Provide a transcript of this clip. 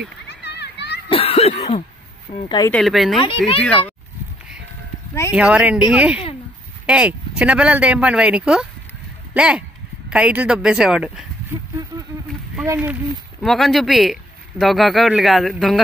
Kite వెళ్ళిపోయింది. ఎవరండి? ఏయ్ చిన్నపిల్లలతో ఏం పని పోయి నీకు? లే, కైట్లు దొబ్బేసేవాడు. ముఖం చూపి. దొంగ కౌట్లు కాదు, దొంగ.